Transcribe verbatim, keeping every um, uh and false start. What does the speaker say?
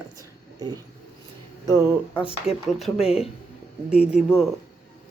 এই তো আজকে প্রথমে দিয়ে দিব।